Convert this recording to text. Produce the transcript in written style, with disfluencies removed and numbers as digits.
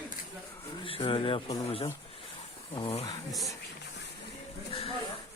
Şöyle yapalım hocam. Oh, mis.